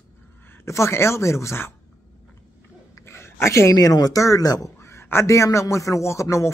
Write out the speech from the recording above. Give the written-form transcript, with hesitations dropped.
The fucking elevator was out. I came in on the third level. I damn near went finna walk up no more.